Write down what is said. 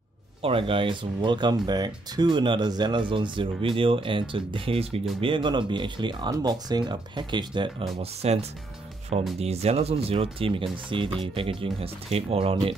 Alright guys, welcome back to another Zenless Zone Zero video, and today's video we are gonna be actually unboxing a package that was sent from the Zenless Zone Zero team. You can see the packaging has tape all around it.